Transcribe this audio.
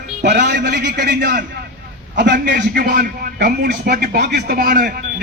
പരാതി നൽകിക്കഴിഞ്ഞാൽ അത് അന്വേഷിക്കുവാൻ communist party ബാധ്യസ്ഥമാണ്.